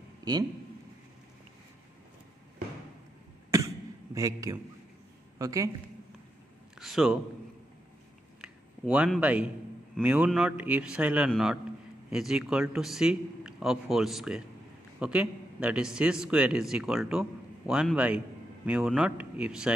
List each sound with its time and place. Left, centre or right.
0.2 s a man's voice: centre
3.5 s cough: centre
5.4 s speech: centre
6.8 s a man's voice: centre
8.4 s a sound: centre
9.9 s a man's voice: centre